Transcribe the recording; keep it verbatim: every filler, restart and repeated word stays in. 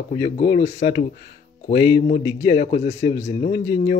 Bakubye goolo ssatu ku emu. De Gea yakoze saves nnungi nnyo.